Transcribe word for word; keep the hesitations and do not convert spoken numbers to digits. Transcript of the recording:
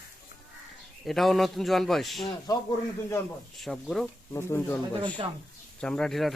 এটাও নতুন জোয়ান বয়স। হ্যাঁ, সব গরু নতুন জন বয়স। সব গরু নতুন জোয়ান বয়স। চাম। চামড়া ঢিলা।